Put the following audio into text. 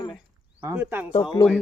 คือตั้ง ตกหลุม